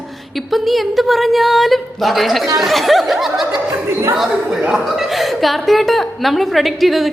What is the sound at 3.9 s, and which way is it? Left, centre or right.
Speech, right.